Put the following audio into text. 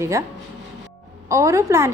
ഓരോ പ്ലാന്റിന്റെ.